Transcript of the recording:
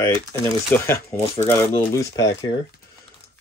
All right, and then we still have, almost forgot our little loose pack here.